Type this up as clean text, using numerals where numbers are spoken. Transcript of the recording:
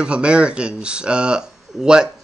Americans, what